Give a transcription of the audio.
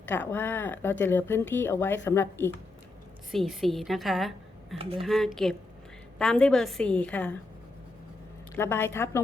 กะว่าเราจะเหลือพื้นที่เอาไว้สำหรับอีก 4 สีนะคะเบอร์ 5 เก็บ ตามด้วยเบอร์ 4 ค่ะ ระบายทับลง